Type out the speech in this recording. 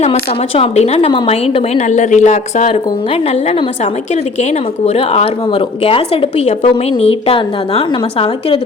நம்ம சமைச்சோம் அப்படின்னா நம்ம மைண்டுமே நல்ல ரிலாக்ஸாக இருக்குங்க. நல்லா நம்ம சமைக்கிறதுக்கே நமக்கு ஒரு ஆர்வம் வரும். கேஸ் அடுப்பு எப்போவுமே நீட்டாக இருந்தால் தான் நம்ம சமைக்கிறது.